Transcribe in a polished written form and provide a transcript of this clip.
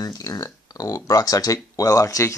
Brock's well articulated.